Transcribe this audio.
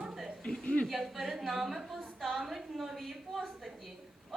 Як перед нами постануть нові постаті.